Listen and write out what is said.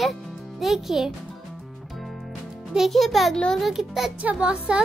देखिए देखिए बेंगलोर का कितना अच्छा मौसम।